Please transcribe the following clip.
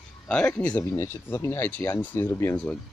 A jak mnie zawiniecie, to zawiniajcie, ja nic nie zrobiłem złego.